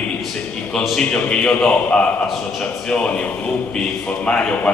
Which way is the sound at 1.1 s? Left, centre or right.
Centre.